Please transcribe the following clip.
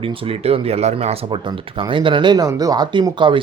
அப்படின்னு சொல்லிட்டு வந்து எல்லாருமே ஆசைப்பட்டு வந்துட்டு இருக்காங்க. இந்த நிலையில் வந்து அதிமுகவை